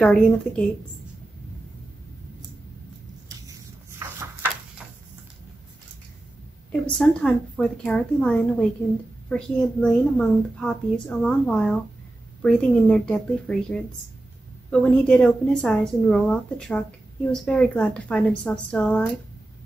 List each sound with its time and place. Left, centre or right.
0.0 s a child's voice: centre
4.2 s a sound: centre
6.7 s a child's voice: centre